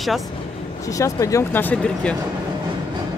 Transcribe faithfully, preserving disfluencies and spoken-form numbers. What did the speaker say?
Сейчас, сейчас пойдем к нашей дырке.